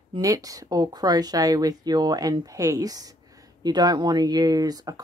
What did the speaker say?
Knit or crochet with your end piece, you don't want to use a